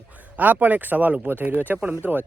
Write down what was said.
આ પણ એક સવાલ ઊભો થઈ રહ્યો છે. પણ મિત્રો.